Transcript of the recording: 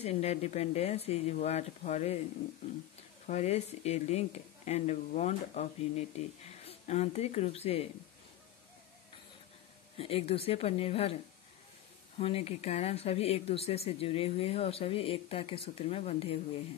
Interdependence is what forges a link and bond of unity. आंतरिक रूप से एक दूसरे पर निर्भर होने के कारण सभी एक दूसरे से जुड़े हुए हैं और सभी एकता के सूत्र में बंधे हुए हैं।